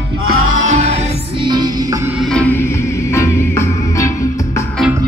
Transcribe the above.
I see.